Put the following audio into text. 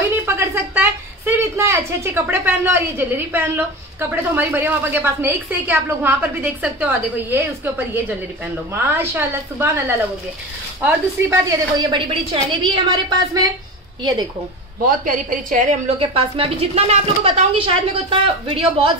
नहीं पकड़ सकता है। सिर्फ इतना है, अच्छे अच्छे कपड़े पहन लो और ये ज्वेलरी पहन लो। कपड़े तो हमारी मरियम आपा के पास में एक से एक है, आप लोग वहां पर भी देख सकते हो। और देखो ये उसके ऊपर ये ज्वेलरी पहन लो, माशाअल्लाह सुभान अल्लाह लगोगे। और दूसरी बात ये देखो, ये बड़ी बड़ी चैनें भी है हमारे पास में। ये देखो बहुत प्यारी प्यारी चैन है हम लोग के पास में। अभी जितना मैं आप लोग को बताऊंगी शायद मेरे को उतना वीडियो बहुत।